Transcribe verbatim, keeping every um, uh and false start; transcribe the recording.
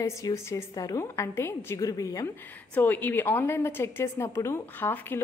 Rice use చేస్తారు, అంటే జిగురు బియ్యం. సో ఇవి ఆన్లైన్లో చెక్ చేసినప్పుడు హాఫ్ కిలో.